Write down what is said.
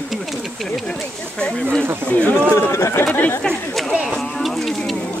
Ska vi dricka?